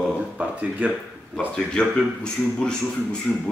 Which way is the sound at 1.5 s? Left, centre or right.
Centre.